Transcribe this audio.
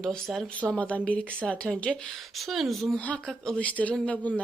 Dostlarım, sulamadan 1-2 saat önce suyunuzu muhakkak ılıştırın ve bunları